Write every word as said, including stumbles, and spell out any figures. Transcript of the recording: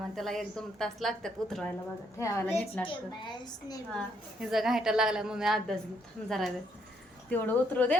त्याला एक दोन तास लागतात उतरवायला. बघा, ठेवायला नीटनाटकं. हा, हिचा घायटा लागला. मग मी अभ्यास घेत थांब जरा वेळ, तेवढं उतरू दे.